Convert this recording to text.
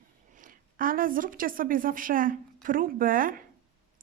Ale zróbcie sobie zawsze próbę.